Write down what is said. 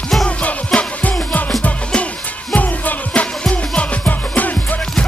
Move, motherfucker, move, motherfucker, move. Move, motherfucker, move, motherfucker, move.